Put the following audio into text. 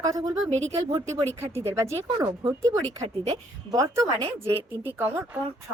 কথা বলবো মেডিকেল ভর্তি পরীক্ষার্থীদের বা যে কোনো ভর্তি পরীক্ষার্থীদের বর্তমানে যে তিনটি কমন।